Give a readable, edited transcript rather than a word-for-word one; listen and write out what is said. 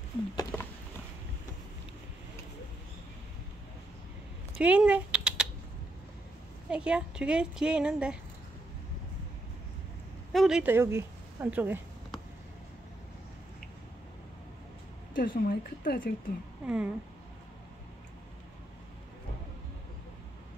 응. 뒤에 있네. 애기야, 뒤에 있는데. 여기도 있다, 여기. 안쪽에. 좀 많이 컸다, 저것도. 응.